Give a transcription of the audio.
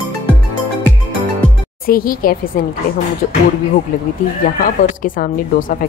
से ही कैफ़े से निकले हम, मुझे और भी भूख लग रही थी। यहाँ पर उसके सामने डोसा।